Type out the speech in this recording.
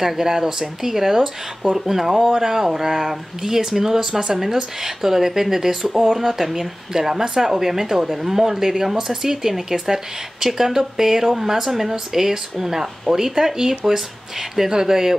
Grados centígrados por una hora, hora 10 minutos más o menos. Todo depende de su horno, también de la masa, obviamente, o del molde, digamos así. Tiene que estar checando, pero más o menos es una horita. Y pues dentro de